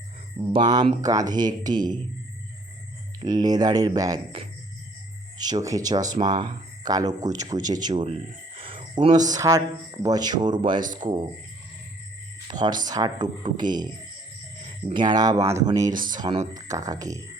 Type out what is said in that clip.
বাম কাঁধে একটি লেদারের ব্যাগ, চোখে চশমা, কালো কুচকুচে চুল, 59 বছর বয়স্ক ফর্সা টুকটুকে গেঁড়া বাঁধনের সনৎ কাকাকে।